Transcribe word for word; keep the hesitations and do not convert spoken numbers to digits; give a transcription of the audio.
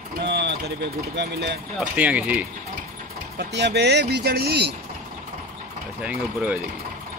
ना तेरे पे गुटखा मिले। पत्तियां किसी पत्तियां पे बीच वाली। अच्छा, इनके ऊपर हो जाएगी।